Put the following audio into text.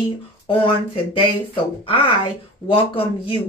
On today. So I welcome you.